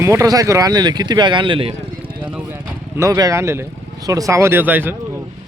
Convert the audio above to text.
Motorcycle आणलेले किती bag आणलेले? 9 बॅग. 9 बॅग आणलेले. सोड, सावध येत जायचं.